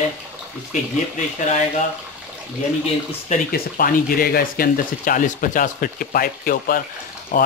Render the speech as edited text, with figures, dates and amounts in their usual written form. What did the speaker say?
इसके ये प्रेशर आएगा, यानी कि इस तरीके से पानी गिरेगा इसके अंदर से 40-50 फीट के पाइप के ऊपर। और।